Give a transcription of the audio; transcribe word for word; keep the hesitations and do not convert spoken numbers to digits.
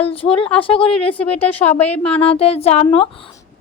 ঝোল। আশা করি রেসিপিটা সবাই বানাতে জানো।